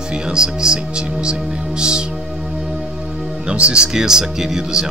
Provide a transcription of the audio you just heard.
Confiança que sentimos em Deus. Não se esqueça, queridos e